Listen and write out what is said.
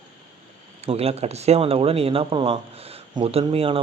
ஓகேங்களா? கடைசியாக வந்தால் கூட நீ என்ன பண்ணலாம், முதன்மையான.